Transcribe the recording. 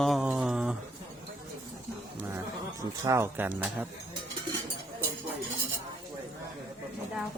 มากินข้าวกันนะครับ ดาว